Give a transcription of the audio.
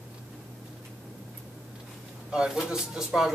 All right, with this project.